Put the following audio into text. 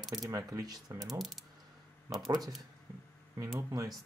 Необходимое количество минут напротив минутной.